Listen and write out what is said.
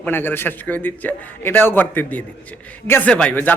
মনে করে শেষ করে দিচ্ছে, এটাও গর্তে দিয়ে দিচ্ছে। গেছে ভাই, ওই।